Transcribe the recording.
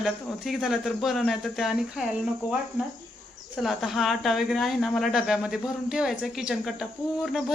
ठीक झालं तर बरं, नाही तर त्या आणि खायला नको वाटणार. चला, आता हा आटा वगैरे आहे ना, मला डब्यामध्ये भरून ठेवायचा. किचन कट्टा पूर्ण.